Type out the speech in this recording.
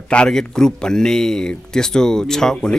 Target group भन्ने त्यस्तो छ कुनै?